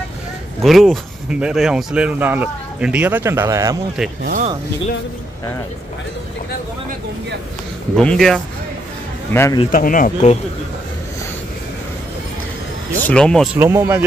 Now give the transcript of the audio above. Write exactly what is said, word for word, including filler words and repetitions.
गुरु मेरे हौसले ਨੂੰ ਨਾਲ इंडिया का झंडा लाया मुंह ते। हाँ, निकले। गुम गया। मैं मिलता हूँ ना आपको। Slo-mo slo-mo में।